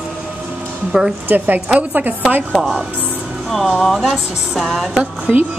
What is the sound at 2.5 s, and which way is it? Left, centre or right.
A woman's voice, centre.